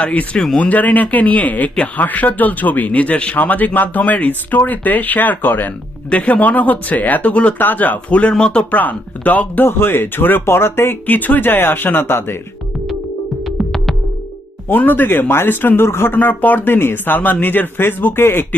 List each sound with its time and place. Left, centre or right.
0.0 s speech: left
6.1 s speech: left
8.7 s speech: left
9.6 s speech: left
11.0 s speech: left
13.4 s music: centre
14.7 s speech: left